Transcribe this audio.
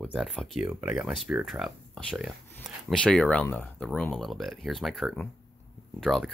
With that, fuck you. But I got my spirit trap. I'll show you. Let me show you around the room a little bit. Here's my curtain. Draw the